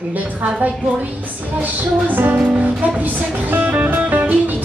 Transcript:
Le travail pour lui, c'est la chose la plus sacrée. Il n'y